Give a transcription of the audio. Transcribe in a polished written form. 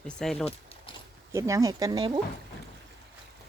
ไปใส่รถ เฮ็ดหยังให้กันแน่บุ